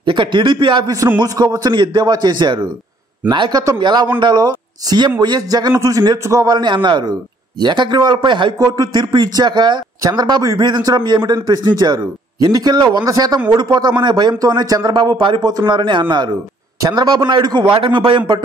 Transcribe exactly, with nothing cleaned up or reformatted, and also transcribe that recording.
ఇక టీడీపీ ఆఫీసును మూసుకోవచ్చని ఎద్దేవా చేశారు. నాయకత్వం ఎలా ఉండాలో సీఎం వైఎస్ జగన్ను చూసి నేర్చుకోవాలని అన్నారు. ఏకగ్రీవాలపై హైకోర్టు తీర్పు ఇచ్చాక చంద్రబాబు విభేదించడం ఏమిటని ప్రశ్నించారు. ఎన్నికల్లో వంద శాతం ఓడిపోతామనే భయంతోనే చంద్రబాబు పారిపోతున్నారని అన్నారు. చంద్రబాబు నాయుడుకు ఓటమి భయం పట్టు.